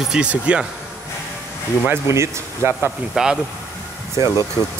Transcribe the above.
Difícil aqui, ó. E o mais bonito, já tá pintado. Você é louco, eu